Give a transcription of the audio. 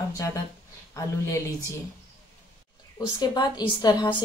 आप ज़्यादा आलू ले लीजिए। उसके बाद इस तरह से।